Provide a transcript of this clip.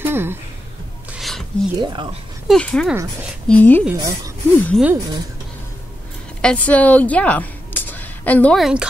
Yeah. Yeah. And so, yeah. And Lauren